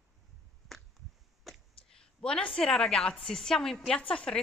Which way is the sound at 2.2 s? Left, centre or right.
Centre.